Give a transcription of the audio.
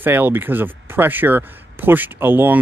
Fail because of pressure pushed along.